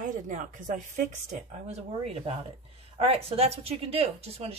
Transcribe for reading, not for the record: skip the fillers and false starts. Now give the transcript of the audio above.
Excited now because I fixed it. I was worried about it. All right, so that's what you can do. Just want to